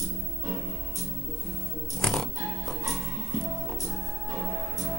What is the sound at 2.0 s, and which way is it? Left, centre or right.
Music, centre.